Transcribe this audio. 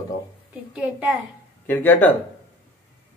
बताओ। Cricketer. Cricketer.